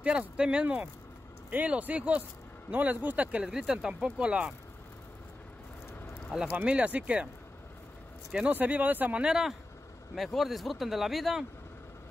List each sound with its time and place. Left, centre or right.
0.0 s speech: centre
3.4 s speech: centre
6.5 s speech: centre
8.5 s speech: right; by 11.4 s centre